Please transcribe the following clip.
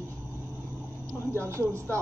Má jà sóun star.